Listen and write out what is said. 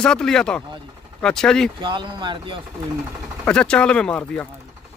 साथ लिया था? हाँ जी। अच्छा जी। चाल में मार दिया उसको। अच्छा, चाल में मार दिया। हाँ जी।